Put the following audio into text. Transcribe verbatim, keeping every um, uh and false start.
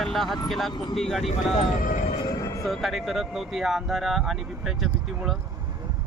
त्यांना हात केला, कोणतीही गाडी मला सहकार्य करत नव्हती ह्या अंधारा आणि बिबट्यांच्या भीतीमुळं.